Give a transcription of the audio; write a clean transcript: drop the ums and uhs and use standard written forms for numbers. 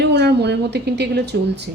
ওনার মনের মধ্যে কিন্তু এগুলো চলছে।